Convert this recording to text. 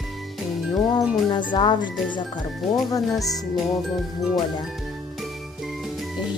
У ньому назавжди закарбоване слово воля.